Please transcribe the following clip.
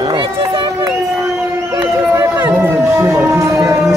Holy shit, I just about missed.